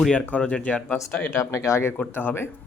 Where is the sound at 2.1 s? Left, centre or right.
Left.